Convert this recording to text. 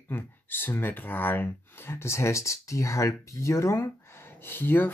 Symmetralen. Das heißt, die Halbierung hier